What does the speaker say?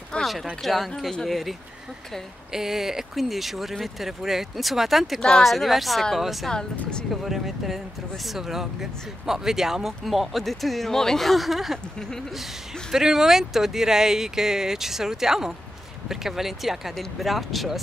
Poi c'era già anche ieri. Ok. E quindi ci vorrei mettere pure, insomma, tante cose, Dai, allora diverse cose fallo, fallo così. Che vorrei mettere dentro questo vlog. Sì. Mo' vediamo, mo' ho detto di nuovo. Mo' vediamo. Per il momento direi che ci salutiamo, perché a Valentina cade il braccio.